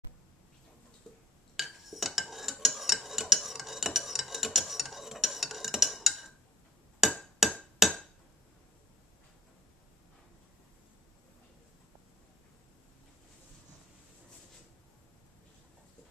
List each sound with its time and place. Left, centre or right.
1.1 s tick-tock: centre
1.6 s cutlery: centre
7.4 s a sound: centre